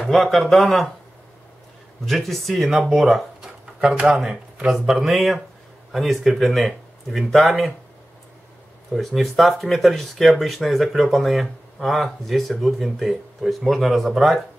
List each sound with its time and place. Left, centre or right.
0.0 s speech: centre
2.0 s speech: centre
3.9 s speech: centre
4.7 s speech: centre
8.9 s speech: centre